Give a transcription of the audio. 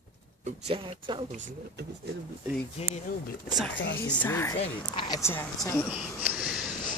I'm trying to tell him, Slim. You can't help it. Sorry, sorry. I try to tell him.